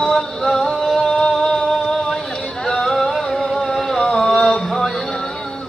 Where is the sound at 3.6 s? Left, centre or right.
Centre.